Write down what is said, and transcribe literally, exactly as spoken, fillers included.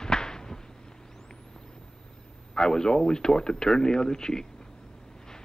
I was always taught to turn the other cheek.